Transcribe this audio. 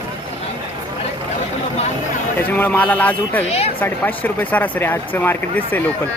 त्याच्यामुळे मालाला आज उठावे. 550 रुपये सरासरी आजचं मार्केट दिसतंय लोकल.